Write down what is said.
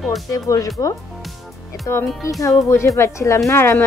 পড়তে বসবো। তো আমি কি খাবো বুঝে পাচ্ছিলাম না। আর আমি